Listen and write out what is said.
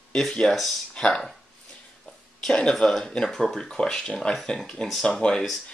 If yes, how? Kind of an inappropriate question, I think, in some ways.